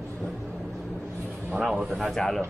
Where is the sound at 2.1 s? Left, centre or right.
Centre.